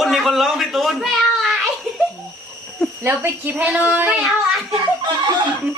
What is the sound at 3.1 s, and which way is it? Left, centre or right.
A woman's voice, right.